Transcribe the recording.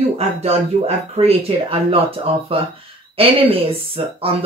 You have done, you have created a lot of enemies on the